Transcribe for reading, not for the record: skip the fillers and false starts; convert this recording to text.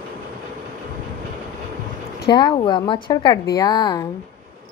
क्या हुआ, मच्छर काट दिया?